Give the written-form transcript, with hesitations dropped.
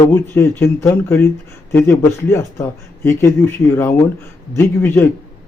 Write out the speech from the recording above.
प्रभूचे चिंतन करीत तेथे बसली असता एके दिवशी रावण दिग्विजय.